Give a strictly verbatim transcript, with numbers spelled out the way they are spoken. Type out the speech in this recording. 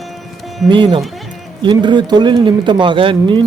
மீனம், இன்று தொழில் நிமித்தமாக நீண்ட.